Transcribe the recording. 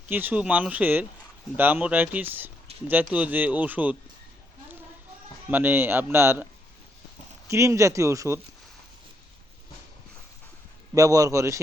কিছু মানুষের ডার্মাটাইটিস জাতীয় যে ওষুধ, মানে আপনার ক্রিম জাতীয় ওষুধ ব্যবহার করে।